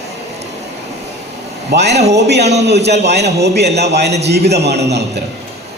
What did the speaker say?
വായന ഹോബിയാണോ എന്ന് ചോദിച്ചാൽ വായന ഹോബിയല്ല, വായന ജീവിതമാണ് എന്നാണ് ഉത്തരം.